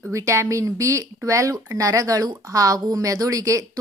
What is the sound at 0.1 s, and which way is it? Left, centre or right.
A woman's voice, right.